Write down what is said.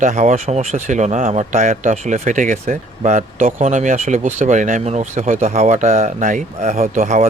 এটা হাওয়ার সমস্যা ছিল না, আমার টায়ারটা আসলে ফেটে গেছে। বাট তখন আমি আসলে বুঝতে পারি না, আমি মনে করছি হয়তো হাওয়াটা নাই, হয়তো হাওয়া।